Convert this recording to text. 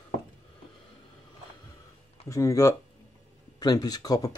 Looks like we've got a plain piece of copper.